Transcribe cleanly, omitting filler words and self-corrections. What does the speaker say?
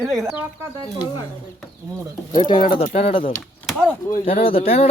এই টেনাটা ধর, টেনাটা ধর, টেনাটা ধর, টেনাটা।